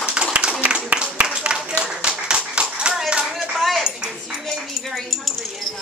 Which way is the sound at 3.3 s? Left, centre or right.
Centre.